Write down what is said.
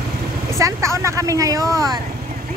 Isang taon na kami ngayon.